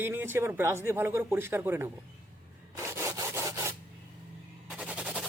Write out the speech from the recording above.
নিয়েছি, এবার ব্রাশ দিয়ে ভালো করে পরিষ্কার করে নেব।